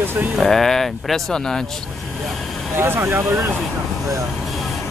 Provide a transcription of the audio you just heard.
É, impressionante. 每个厂家都认识一下。对啊。